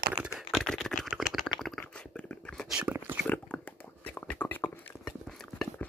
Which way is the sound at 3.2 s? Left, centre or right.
Centre.